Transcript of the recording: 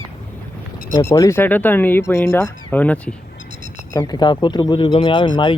એક ઓલી સાઈડ હતા ને એ પણ ઈંડા હવે નથી, કેમ કે આ કૂતરું બૂતરું ગમે આવે ને મારી.